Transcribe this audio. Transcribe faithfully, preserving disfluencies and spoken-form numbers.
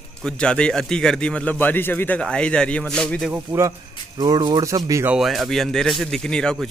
कुछ ज़्यादा ही अति कर दी, मतलब बारिश अभी तक आई जा रही है। मतलब अभी देखो पूरा रोड वोड सब भीगा हुआ है, अभी अंधेरे से दिख नहीं रहा कुछ।